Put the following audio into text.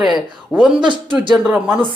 ಒಂದಷ್ಟು ಜನರ ಮನಸ್ಸು.